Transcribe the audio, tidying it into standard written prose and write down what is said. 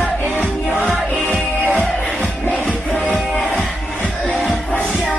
In your ear, make it clear. Little question.